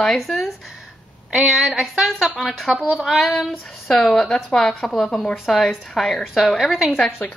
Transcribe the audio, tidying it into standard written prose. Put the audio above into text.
Sizes. And I sized up on a couple of items, so that's why a couple of them were sized higher. So everything's actually